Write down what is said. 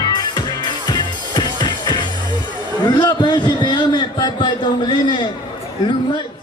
လူလတ်ပိုင်းရှင်တရားမဲ့ ပိုင်ပိုင်ကောင်မလေးနဲ့ လူမိုက်။